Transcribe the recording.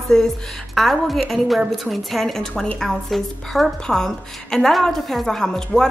I will get anywhere between 10 and 20 ounces per pump, and that all depends on how much water